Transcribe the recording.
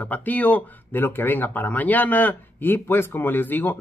Tapatío, de lo que venga para mañana. Y pues como les digo,